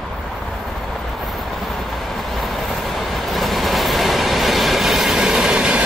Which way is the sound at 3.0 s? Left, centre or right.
Centre.